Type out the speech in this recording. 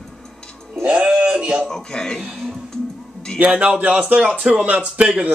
No deal. Okay. Deal. Yeah, no deal. I still got two amounts bigger than